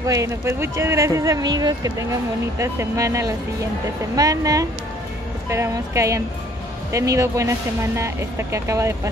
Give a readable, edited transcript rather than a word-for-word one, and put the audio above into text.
Bueno, pues muchas gracias, amigos. Que tengan bonita semana la siguiente semana. Esperamos que hayan tenido buena semana esta que acaba de pasar.